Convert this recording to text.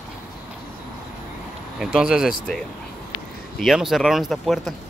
Entonces, y ya nos cerraron esta puerta.